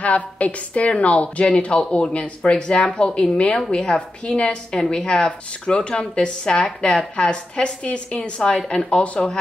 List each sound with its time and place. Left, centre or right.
0.0 s a woman's voice: left
8.5 s speech: left